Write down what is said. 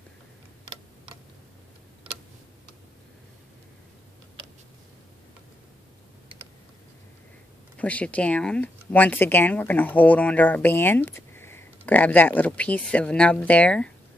Push it down. Once again, we're going to hold onto our band. Grab that little piece of nub there.